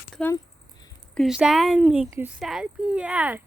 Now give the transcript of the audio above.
Bakın. Güzel mi? Güzel bir yer.